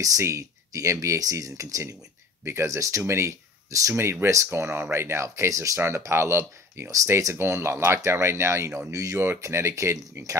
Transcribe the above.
See the NBA season continuing because there's too many risks going on right now. Cases are starting to pile up. You know, states are going on lockdown right now. You know, New York, Connecticut, and